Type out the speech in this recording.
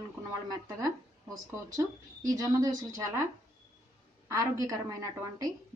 అనుకున్న వాళ్ళు మెత్తగా పోసుకోవచ్చు. ఈ జొన్న దోశలు చాలా ఆరోగ్యకరమైనటువంటి.